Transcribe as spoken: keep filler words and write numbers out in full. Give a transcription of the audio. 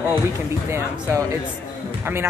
or we can beat them. So it's, I mean,